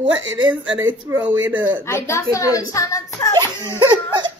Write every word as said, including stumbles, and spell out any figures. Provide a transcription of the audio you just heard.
What it is, and I throw away the, the I that's what I was trying to tell you.